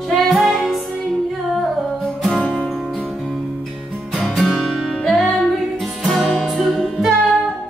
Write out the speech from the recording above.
Chasing you. Memories turn to dust.